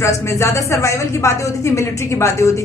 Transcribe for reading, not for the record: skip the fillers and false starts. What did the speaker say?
Trust में ज्यादा survival की बातें होती थी, मिलिट्री की बातें होती।